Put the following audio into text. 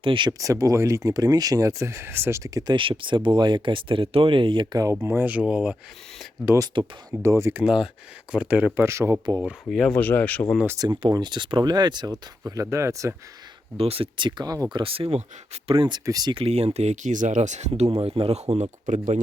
Те, щоб це було елітне приміщення, це все ж таки те, щоб це була якась територія, яка обмежувала доступ до вікна квартири першого поверху. Я вважаю, що воно з цим повністю справляється. От виглядає це досить цікаво, красиво. В принципі, всі клієнти, які зараз думають на рахунок придбання.